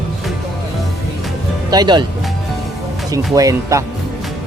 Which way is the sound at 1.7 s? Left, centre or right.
Centre.